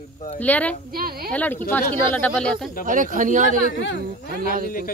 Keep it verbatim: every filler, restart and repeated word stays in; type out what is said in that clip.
ले रे ए लड़की पाँच किलो वाला डब्बा ले आते। अरे खनिया दे रे कुछ खनिया दे।